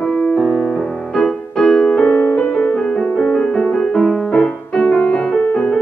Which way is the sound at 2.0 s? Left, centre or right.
Left.